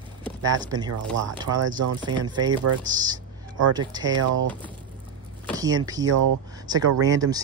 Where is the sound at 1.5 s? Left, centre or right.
Right.